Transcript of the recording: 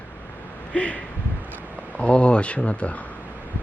시원하다.